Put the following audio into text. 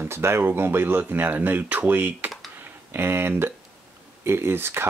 And today we're going to be looking at a new tweak, and it is